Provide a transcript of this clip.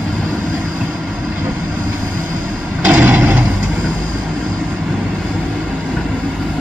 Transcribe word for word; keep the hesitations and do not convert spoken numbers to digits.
(no speech)